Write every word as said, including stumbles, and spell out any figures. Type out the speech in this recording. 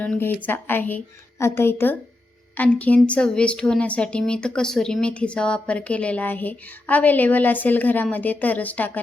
घ्यायचा आहे. आता इथं आणखीन चविष्ट होण्यासाठी मी इथं कसुरी मेथीचा वापर केलेला आहे. अवेलेबल असेल घरामध्ये तरच टाका.